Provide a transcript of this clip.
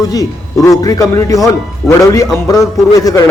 रोजी rotary community hall, Wadavali, Ambernath पूर्व येथे करण्यात.